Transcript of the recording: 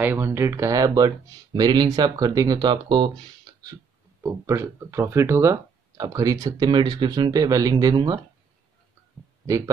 500 का है, बट मेरे लिंक से आप खरीदेंगे तो आपको प्रॉफिट होगा। आप खरीद सकते हैं, मेरे डिस्क्रिप्शन पे मैं लिंक दे दूँगा। देख।